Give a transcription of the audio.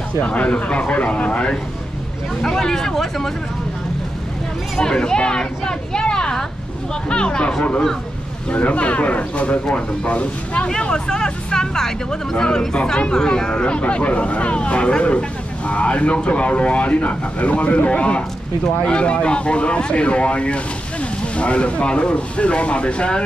来200块来。啊，问题是我什么是？我给200。200块了，来200块来，刚才讲完200了。因为我收到是300的，我怎么知道你是300啊？ 200块来，200了。啊，你拢足够热，你若逐个拢爱欲热。你热伊热。 200块拢细热呢。来200了，细热嘛袂使。